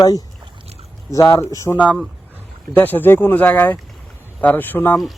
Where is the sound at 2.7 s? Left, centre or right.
Left.